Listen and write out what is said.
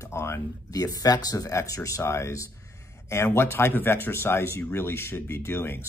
On the effects of exercise and what type of exercise you really should be doing.